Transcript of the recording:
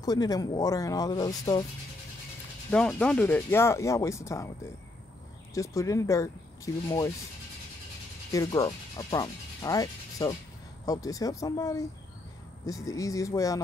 Putting it in water and all that other stuff, don't do that. Y'all wasting time with that. Just put it in the dirt, keep it moist. It'll grow, I promise. All right, so hope this helps somebody. This is the easiest way I know.